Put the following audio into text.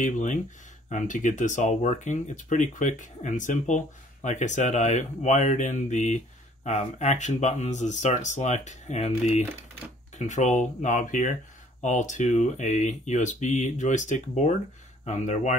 Cabling to get this all working. It's pretty quick and simple. Like I said, I wired in the action buttons, the start select, and the control knob here, all to a USB joystick board. They're wired.